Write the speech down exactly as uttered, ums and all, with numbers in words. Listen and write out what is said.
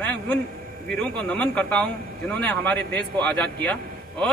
मैं उन वीरों को नमन करता हूं जिन्होंने हमारे देश को आज़ाद किया। और।